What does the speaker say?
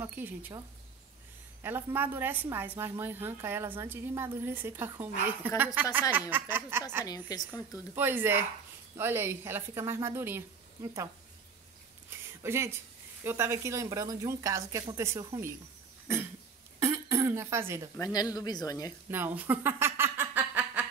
Aqui, gente, ó. Ela amadurece mais, mas mãe arranca elas antes de amadurecer pra comer. Por causa dos passarinhos, que eles comem tudo. Pois é. Olha aí, ela fica mais madurinha. Então. Ô, gente, eu tava aqui lembrando de um caso que aconteceu comigo. Na fazenda. Mas não é lobisomem, né? Não.